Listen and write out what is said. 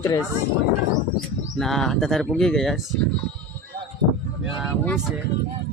ના, હાથા પૂગી ગયા છે. ના, હું છે.